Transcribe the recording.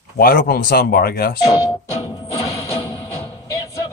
Wide open on the soundbar, I guess.